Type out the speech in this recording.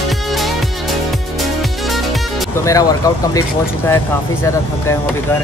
तो मेरा workout complete हो चुका है, काफ़ी ज़्यादा थक गया हूँ। अभी घर।